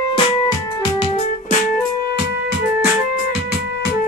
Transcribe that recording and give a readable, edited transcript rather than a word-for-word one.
(no speech)